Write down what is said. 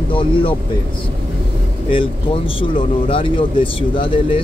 López, el cónsul honorario de Ciudad del